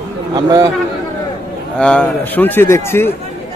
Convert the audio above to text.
আমরা শুনছি, দেখছি।